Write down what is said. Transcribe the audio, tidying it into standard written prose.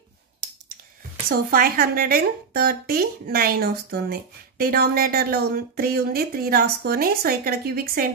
So 539 వస్తుంది. డినామినేటర్లో 3 ఉంది, 3 రాసుకొని, సో ఇక్కడ క్యూబిక్.